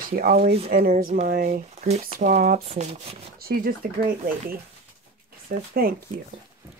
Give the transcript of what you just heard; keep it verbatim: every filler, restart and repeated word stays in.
She always enters my group swaps, and she's just a great lady. So thank you.